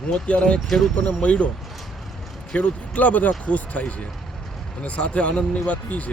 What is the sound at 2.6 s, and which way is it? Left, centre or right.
Speech, left.